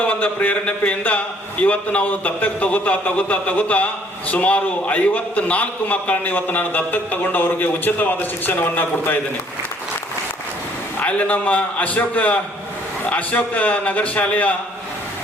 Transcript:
ಒಂದು ಪ್ರೇರಣೆಯಿಂದ ಇವತ್ತು ನಾವು ದತ್ತಕ್ಕೆ ತಗೋತಾ ತಗೋತಾ ತಗೋತಾ ಸುಮಾರು 54 ಮಕ್ಕಳನ್ನ ಇವತ್ತು ನಾನು ದತ್ತಕ್ಕೆ ತಗೊಂಡು ಅವರಿಗೆ ಉಚಿತವಾದ ಶಿಕ್ಷಣವನ್ನ ಕೊಡ್ತಾ ಇದ್ದೇನೆ. ಅಲ್ಲಿ ನಮ್ಮ ಅಶೋಕ ನಗರ ಶಾಲೆಯ.